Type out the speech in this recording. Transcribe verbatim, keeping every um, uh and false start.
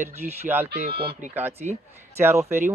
Alergii și alte complicații. Ți-ar oferi.